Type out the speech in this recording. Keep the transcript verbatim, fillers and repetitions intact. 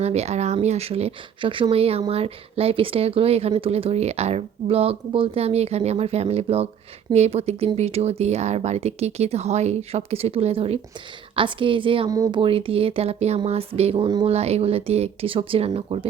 আর আমি আসলে সবসময় আমার লাইফ স্টাইলগুলো এখানে তুলে ধরি। আর ব্লগ বলতে আমি এখানে আমার ফ্যামিলি ব্লগ নিয়ে প্রত্যেকদিন ভিডিও দিই, আর বাড়িতে কী কী হয় সব কিছুই তুলে ধরি। আজকে এই যে আম্মু বড়ি দিয়ে তেলাপিয়া মাছ, বেগুন, মূলা এগুলো দিয়ে একটি সবজি রান্না করবে।